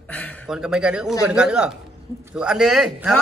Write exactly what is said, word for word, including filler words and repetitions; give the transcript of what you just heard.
Còn cái mấy cái nữa, ui còn cái nữa. Thử ăn đi.